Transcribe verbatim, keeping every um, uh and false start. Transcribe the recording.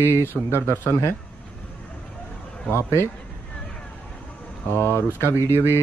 सुंदर दर्शन है वहाँ पे, और उसका वीडियो भी।